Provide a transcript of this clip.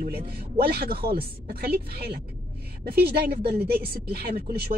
الولاد ولا حاجة خالص. ما تخليك في حالك، مفيش داعي نفضل نضايق الست الحامل كل شوية.